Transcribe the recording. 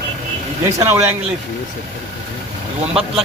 ಈ ದೇಶನ ಉಳಿಯಂಗಿಲ್ಲ. ಈಗ 9 ಲಕ್ಷ.